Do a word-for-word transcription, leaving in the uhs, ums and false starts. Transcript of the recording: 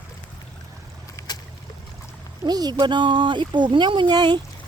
มีอีกบ่นออีปูมันยังบ่ใหญ่